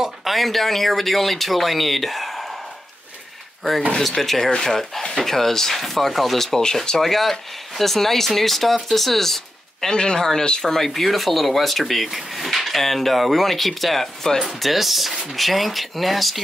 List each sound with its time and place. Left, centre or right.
0.2 s speech: centre
4.0 s speech: centre
9.8 s speech: centre
10.9 s speech: centre